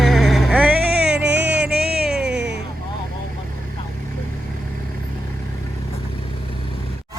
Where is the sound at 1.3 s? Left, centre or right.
Right.